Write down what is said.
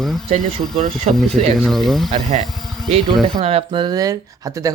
চাইলে শুট করো, সব কিছু একসাথে। আর হ্যাঁ, এই ড্রোনটা এখন আমি আপনাদের হাতে।